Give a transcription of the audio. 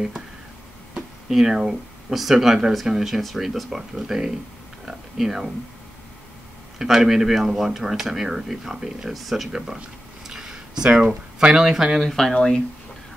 You know, was so glad that I was given a chance to read this book, that they, you know, invited me to be on the blog tour and sent me a review copy. It's such a good book. So, finally, finally, finally,